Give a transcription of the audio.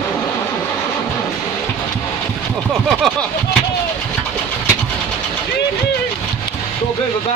Got a bit of a